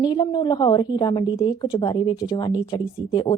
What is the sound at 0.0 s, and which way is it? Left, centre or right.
A woman's voice, centre.